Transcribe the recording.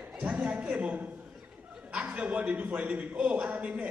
Charlie, I came home. Ask them what they do for a living. Oh, I am a nurse.